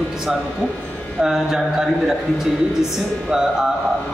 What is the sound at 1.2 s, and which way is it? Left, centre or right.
A man's voice, centre.